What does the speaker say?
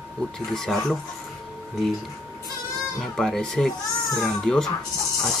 utilizarlo y me parece grandioso.